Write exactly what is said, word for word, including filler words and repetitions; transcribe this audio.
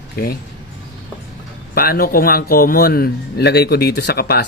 Okay. Paano kung ang common, lagay ko dito sa capacitor?